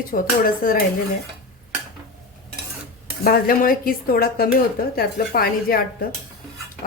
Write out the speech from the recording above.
थोडंसं राहिलेलं आहे. भाजल्यामुळे किस थोडा कमी होतं, त्यातलं पाणी जे आटतं.